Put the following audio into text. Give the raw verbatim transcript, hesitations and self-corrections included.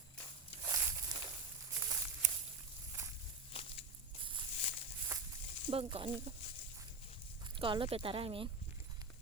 เบิ่งก่อนนี่ก่อนก่อนเลยไปตาได้ไหม?